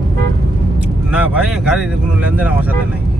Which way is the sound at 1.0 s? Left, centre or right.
Centre.